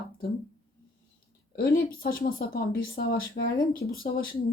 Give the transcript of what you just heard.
Yaptım. Öyle bir saçma sapan bir savaş verdim ki bu savaşın